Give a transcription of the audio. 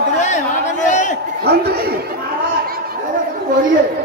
मंत्री बोलिए।